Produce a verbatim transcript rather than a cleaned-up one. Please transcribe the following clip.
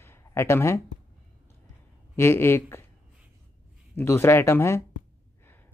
Atom है, ये एक दूसरा एटम है।